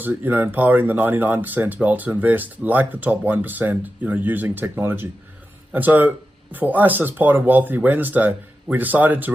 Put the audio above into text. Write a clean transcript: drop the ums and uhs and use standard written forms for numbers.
You know, empowering the 99% to be able to invest like the top 1%, you know, using technology. And so for us, as part of Wealthy Wednesday, we decided to